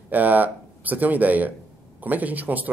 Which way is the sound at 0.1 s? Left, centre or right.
Right.